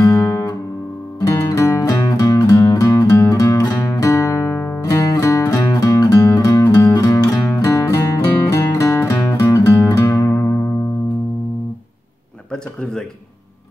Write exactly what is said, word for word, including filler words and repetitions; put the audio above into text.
Après تقلب ذاك.